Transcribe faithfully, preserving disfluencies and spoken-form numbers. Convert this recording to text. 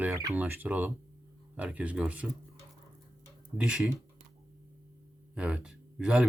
Yakınlaştıralım. Herkes görsün. Dişi. Evet. Güzel.